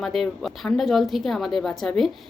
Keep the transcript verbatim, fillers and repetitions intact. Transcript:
আমাদের ঠান্ডা জল থেকে আমাদের বাঁচাবে।